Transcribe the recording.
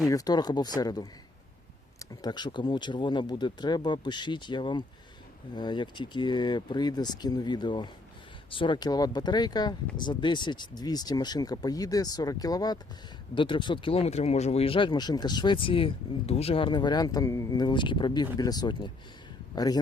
Вівторок або в середу. Так що, кому червона буде треба, пишіть, я вам, як тільки прийде, скину відео. 40 кВт батарейка, за 10 200 машинка поїде, 40 кВт, до 300 км може виїжджати. Машинка з Швеції, дуже гарний варіант, там невеличкий пробіг біля сотні.